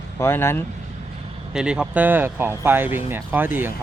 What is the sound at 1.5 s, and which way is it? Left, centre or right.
Speech, centre.